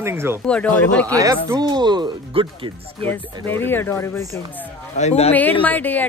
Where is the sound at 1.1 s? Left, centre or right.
Centre.